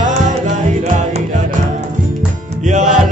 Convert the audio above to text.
La, ira, ira, ra. Ya.